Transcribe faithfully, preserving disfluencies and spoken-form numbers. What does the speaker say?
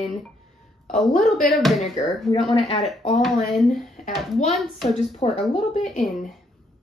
A little bit of vinegar. We don't wanna add it all in at once, so just pour a little bit in.